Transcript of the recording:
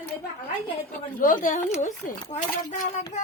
রোদ এখনই হয়েছে। কয়বার দেওয়া লাগবে?